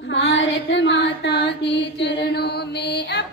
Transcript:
भारत माता के चरणों में।